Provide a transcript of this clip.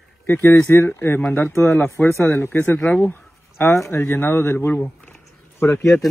¿Qué quiere decir? Mandar toda la fuerza de lo que es el rabo al llenado del bulbo. Por aquí ya tenemos.